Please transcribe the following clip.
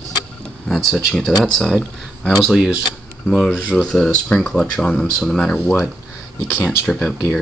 That's switching it to that side. I also used motors with a spring clutch on them, so no matter what, you can't strip out gears.